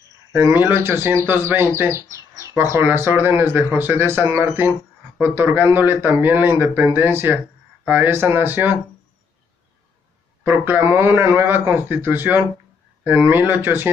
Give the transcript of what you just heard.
En 1820, bajo las órdenes de José de San Martín, otorgándole también la independencia a esa nación. Proclamó una nueva constitución en 1800.